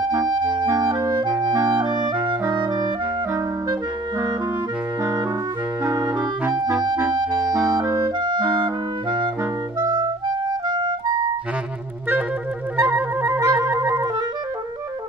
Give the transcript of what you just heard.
(no speech)